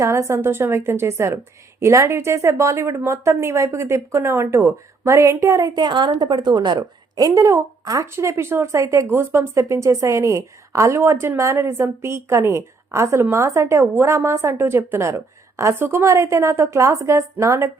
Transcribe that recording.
చాలా సంతోషం వ్యక్తం చేశారు. ఇలాంటివి చేసే బాలీవుడ్ మొత్తం నీ వైపుకి తిప్పుకున్నావు అంటూ మరి ఎన్టీఆర్ అయితే ఆనందపడుతూ ఉన్నారు. ఇందులో యాక్షన్ ఎపిసోడ్స్ అయితే goose bumps తెప్పించేశాయని, Allu Arjun mannerism peak అని, అసలు మాస్ అంటే ఊరా మాస్ అంటూ చెప్తున్నారు. ఆ సుకుమార్ అయితే నాతో క్లాస్గా నాన్నకు.